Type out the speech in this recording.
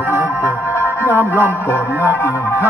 ยามลำก่อนนัก